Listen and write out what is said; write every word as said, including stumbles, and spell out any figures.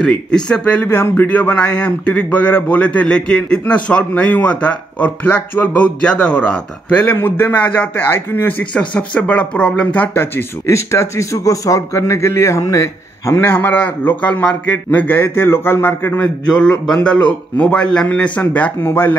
Trick. इससे पहले भी हम वीडियो बनाए हैं, हम ट्रिक वगैरह बोले थे, लेकिन इतना सॉल्व नहीं हुआ था और फ्लैक्चुअल बहुत ज्यादा हो रहा था। पहले मुद्दे में आ जाते हैं, iQOO neo six का सबसे बड़ा प्रॉब्लम था टच इशू। इस टच इशू को सॉल्व करने के लिए हमने हमने हमारा लोकल मार्केट में गए थे। लोकल मार्केट में जो लो, बंदा लोग mobile lamination, back mobile.